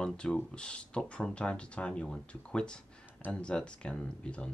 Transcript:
Want to stop from time to time, you want to quit, and that can be done.